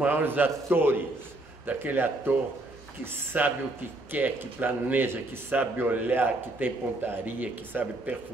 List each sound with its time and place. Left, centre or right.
0.0 s a man's voice: right
5.5 s a man's voice: right